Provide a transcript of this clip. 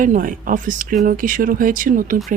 নয়, অফ স্ক্রিনও কি শুরু হয়েছে নতুন প্রেম?